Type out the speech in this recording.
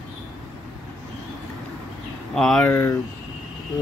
আর।